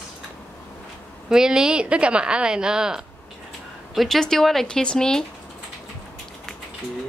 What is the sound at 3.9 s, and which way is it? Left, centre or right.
Speech, centre.